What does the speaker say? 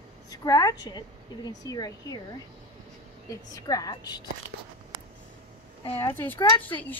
Scratch it, if you can see right here, it's scratched. And after you scratched it, you